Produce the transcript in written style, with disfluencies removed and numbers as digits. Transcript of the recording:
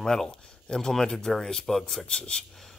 Metal. Implemented various bug fixes.